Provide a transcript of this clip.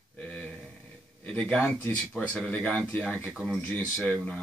Eleganti, si può essere eleganti anche con un jeans e una